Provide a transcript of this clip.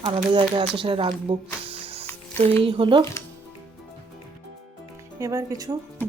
আলাদা জায়গায় আছে, সেটা রাখবো। তো এই হলো। এবার কিছু।